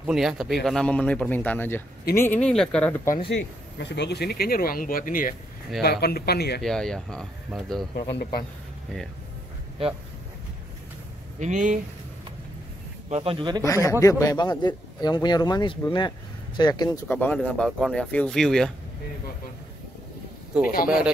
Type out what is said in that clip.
Pun ya, tapi karena memenuhi permintaan aja. Ini lihat ke arah depannya sih masih bagus. Ini kayaknya ruang buat ini ya. Ya. Balkon depan nih ya. Ya, betul. Balkon depan. Iya. Ya. Ini balkon juga nih. Banyak, dia banyak banget. Dia, yang punya rumah nih sebelumnya saya yakin suka banget dengan balkon ya, view-view ya. Ini balkon. Tuh, sampai ada.